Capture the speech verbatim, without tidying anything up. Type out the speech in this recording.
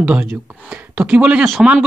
দশ যোগ। তো কি বলেছে? সমান।